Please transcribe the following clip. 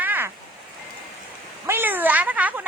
ไม่เหลือนะคะคุณ